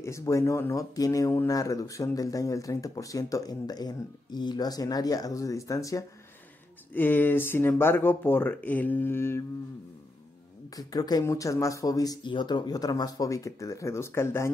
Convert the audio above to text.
Es bueno, ¿no? Tiene una reducción del daño del 30% y lo hace en área a 2 de distancia. Sin embargo, por el... Creo que hay muchas más Phobis y otra más Phobi que te reduzca el daño.